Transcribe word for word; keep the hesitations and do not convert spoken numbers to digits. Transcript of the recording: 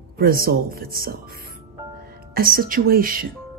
resolve itself. A situation.